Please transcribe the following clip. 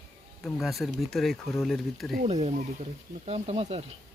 একদম গাছের ভিতরে, খরলের ভিতরে। কোন জায়গার মধ্যে করে কাম টাম আছে আর।